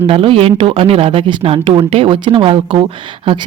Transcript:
ఉండాలో ఏంటో అని రాధాకృష్ణ అంటూ ఉంటే వచ్చిన వాళ్ళకు.